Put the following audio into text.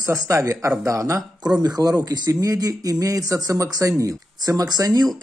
В составе Ардана, кроме хлорокиси меди, имеется цимоксанил. Цимоксанил –